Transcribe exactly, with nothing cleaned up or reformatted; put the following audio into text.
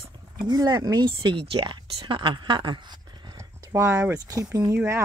You let me see Jax. Uh-uh, uh-uh. That's why I was keeping you out.